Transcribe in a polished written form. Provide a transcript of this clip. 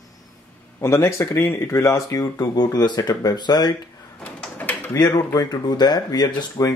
On the next screen, it will ask you to go to the setup website. We are not going to do that. We are just going